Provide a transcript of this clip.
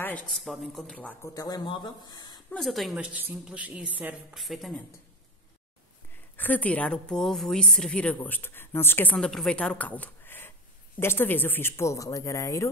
Que se podem controlar com o telemóvel, mas eu tenho este simples e serve perfeitamente. Retirar o polvo e servir a gosto. Não se esqueçam de aproveitar o caldo. Desta vez eu fiz polvo à lagareiro.